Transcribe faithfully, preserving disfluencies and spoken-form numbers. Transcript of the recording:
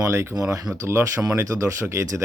আলাইকুম রহমতুল্লাহ। সম্মানিত দর্শক, এই যে।